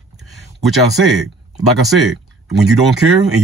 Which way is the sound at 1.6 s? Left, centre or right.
Centre.